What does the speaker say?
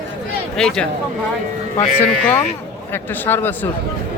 এইটা পার্সেন্ট কম, একটা ষাঁড় বাছুর।